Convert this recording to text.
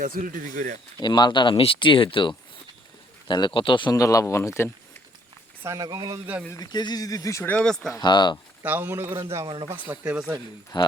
চুরি টুরি করে। এই মালটা মিষ্টি হইতো তাহলে কত সুন্দর লাভবান হইতেন। চায়না কমলা যদি আমি যদি কেজি যদি 200 টাকা বেচতাম, হ্যাঁ, তাও মনে করেন যে আমার না 5 লাখ টাকা বেচা হইল। হ্যাঁ।